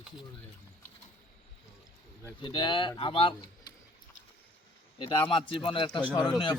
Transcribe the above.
এটা আমার জীবনের একটা স্মরণীয়।